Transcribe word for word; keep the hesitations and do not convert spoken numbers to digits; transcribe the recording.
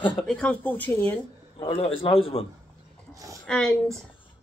Here comes Baltinian. Oh look, there's loads of them. And.